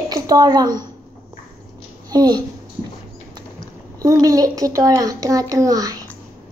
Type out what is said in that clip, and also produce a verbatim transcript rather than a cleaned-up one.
Kita orang. Ini. Ini bilik kita orang tengah-tengah.